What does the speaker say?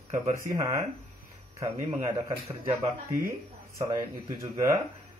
Kebersihan, kami mengadakan kerja bakti. Selain itu juga